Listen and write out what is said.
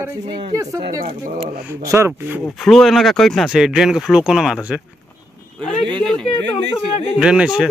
के सब देख। सर, फ्लो एना का कैठना छै? ड्रेन के फ्लो कोना माथा छै? ड्रेन नहि छै।